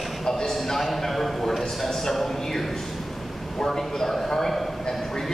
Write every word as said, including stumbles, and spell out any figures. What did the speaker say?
Of this nine-member board has spent several years working with our current and previous.